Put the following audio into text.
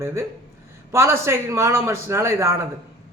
பாலஸ்டைரின் மானோமர்ஸ்னால இது ஆனது.